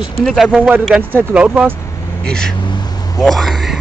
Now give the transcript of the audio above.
Ich bin jetzt einfach, weil du die ganze Zeit zu laut warst. Ich. Boah.